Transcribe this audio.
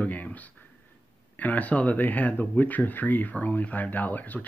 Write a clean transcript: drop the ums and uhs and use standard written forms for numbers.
Games. And I saw that they had The Witcher 3 for only $5, which